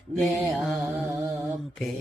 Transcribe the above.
내 앞에.